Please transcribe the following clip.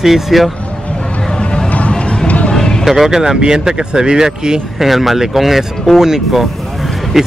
Ejercicio. Yo creo que el ambiente que se vive aquí en el malecón es único. Y